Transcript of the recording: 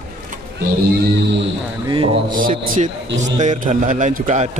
Dari Nah, ini seat-seat, setir dan lain-lain juga ada.